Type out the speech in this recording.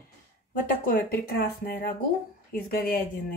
Вот такое прекрасное рагу из говядины.